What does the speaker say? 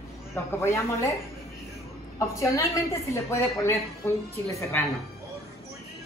Lo que voy a moler. Opcionalmente se le puede poner un chile serrano.